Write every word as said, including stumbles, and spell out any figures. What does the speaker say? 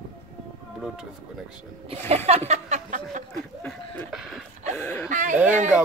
Bluetooth connection. Naye nga.